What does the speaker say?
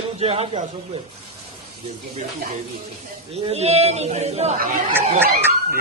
છે હા કે અશોકભાઈ? એ નીકળ્યું જો.